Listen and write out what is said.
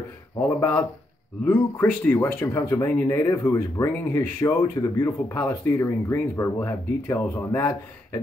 All about Lou Christie, Western Pennsylvania native, who is bringing his show to the beautiful Palace Theater in Greensburg. We'll have details on that. At